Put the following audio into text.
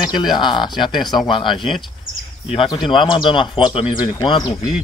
Aquele, assim, atenção com a gente e vai continuar mandando uma foto para mim de vez em quando, um vídeo.